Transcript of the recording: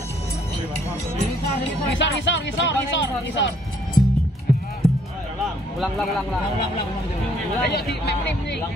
Ngisor, ngisor, ngisor, ngisor, ngisor. Ulang, ulang, ulang, ulang. Ulang, ulang, ulang. Ayo di mek meni.